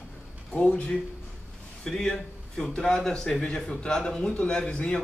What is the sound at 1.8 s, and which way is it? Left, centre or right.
A man's voice, centre.